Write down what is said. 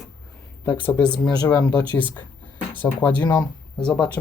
Tak sobie zmierzyłem docisk z okładziną. Zobaczymy.